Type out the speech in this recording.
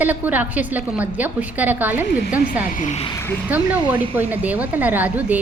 దేవతలకు రాక్షసులకు మధ్య పుష్కరకాలం యుద్ధం సాగింది. యుద్ధంలో ఓడిపోయిన దేవతల రాజు.